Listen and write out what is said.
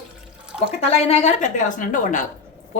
ఒక తల అయినా కానీ పెద్ద గ్లాసు నిండా ఉండాలి.